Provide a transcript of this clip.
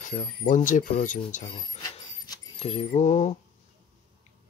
없어요. 먼지 불어주는 작업. 그리고.